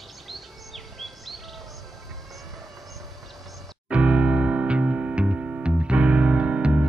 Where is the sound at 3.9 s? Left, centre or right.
Right.